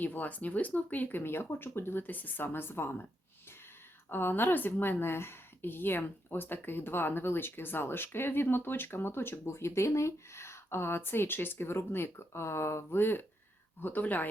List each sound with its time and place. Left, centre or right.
0.0 s speech: left
1.2 s a woman's voice: left
4.1 s a woman's voice: left
13.8 s speech: left